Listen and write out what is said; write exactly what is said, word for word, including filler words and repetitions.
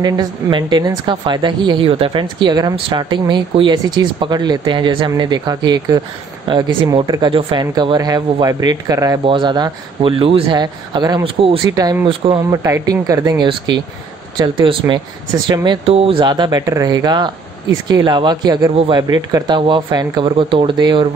Maintenance का फ़ायदा ही यही होता है फ्रेंड्स कि अगर हम स्टार्टिंग में ही कोई ऐसी चीज़ पकड़ लेते हैं, जैसे हमने देखा कि एक आ, किसी मोटर का जो फ़ैन कवर है वो वाइब्रेट कर रहा है बहुत ज़्यादा, वो लूज़ है, अगर हम उसको उसी टाइम उसको हम टाइटिंग कर देंगे उसकी चलते उसमें सिस्टम में तो ज़्यादा बेटर रहेगा। इसके अलावा कि अगर वो वाइब्रेट करता हुआ फ़ैन कवर को तोड़ दे और।